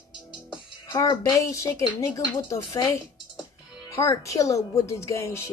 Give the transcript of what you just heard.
Hard bass, shake a nigga with the face. Hard killer with this gang shit.